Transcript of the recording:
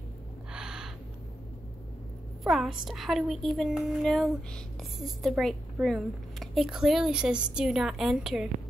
Frost, how do we even know this is the right room? It clearly says do not enter.